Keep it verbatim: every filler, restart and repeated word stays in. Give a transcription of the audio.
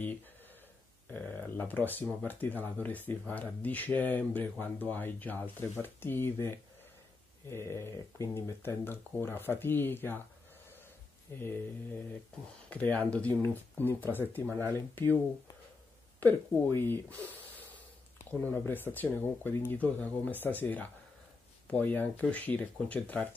Eh, la prossima partita la dovresti fare a dicembre, quando hai già altre partite, eh, quindi mettendo ancora fatica, eh, creandoti un, un infrasettimanale in più, per cui con una prestazione comunque dignitosa come stasera puoi anche uscire e concentrarti.